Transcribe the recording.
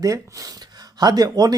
Hadi.